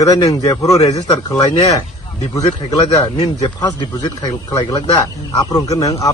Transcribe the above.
Tei nwng jephuru register khlaine deposit khai glak da, nini je first deposit khlai glak da, aphuru hwnkhe nwng.